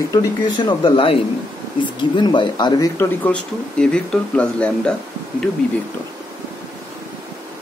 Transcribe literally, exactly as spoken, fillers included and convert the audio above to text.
Vector equation of the line is given by r vector equals to a vector plus lambda into b vector.